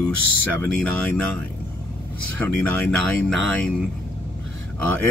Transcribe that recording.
79.9. 79.99.